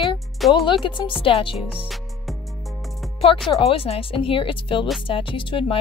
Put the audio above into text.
Here, go look at some statues. Parks are always nice, and here it's filled with statues to admire.